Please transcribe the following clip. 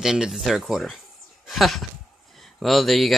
The end of the third quarter. Well, there you